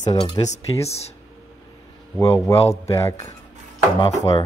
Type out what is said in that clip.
Instead of this piece, we'll weld back the muffler.